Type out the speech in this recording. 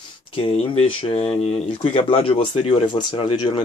che invece il cui cablaggio posteriore forse era leggermente